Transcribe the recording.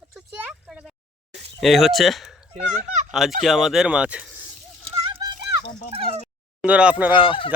এই হচ্ছে আজকে আমাদের মাছ। বন্ধুরা, আপনারা।